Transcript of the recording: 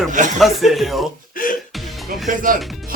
못하세요? 그럼 패산.